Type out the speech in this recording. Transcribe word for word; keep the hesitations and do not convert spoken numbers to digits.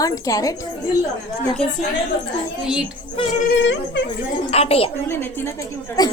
Want carrot? You can see. Eat. ಆಟಯ್ಯ.